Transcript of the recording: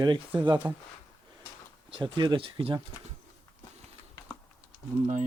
Gerekirse zaten çatıya da çıkacağım. Bundan.